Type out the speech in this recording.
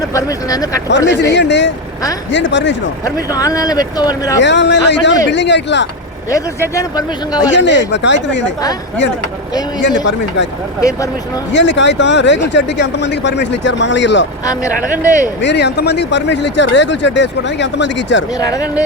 Permission ఎందుకు? Permission ఇవ్వండి. ఇవ్వండి permission. Permission online లో పెట్టుకోవాలి మీరు. ఏ ఆన్లైన్ లో? ఇదేమన్నా బిల్డింగ్ ఇట్లా? రేకుల షెడ్ అయినా పర్మిషన్ కావాలి. ఇవ్వండి కాగితం, ఇవ్వండి, ఇవ్వండి, ఇవ్వండి పర్మిషన్ కాగితం. ఏం పర్మిషన్? ఇవ్వండి కాగితం. రేకుల షెడ్డుకి ఎంతమందికి పర్మిషన్ ఇచ్చారు మంగళగిరిలో? మీరు అడగండి. మీరు ఎంతమందికి పర్మిషన్ ఇచ్చారు? రేకుల షెడ్ వేసుకోవడానికి ఎంతమందికి ఇచ్చారు? మీరు అడగండి.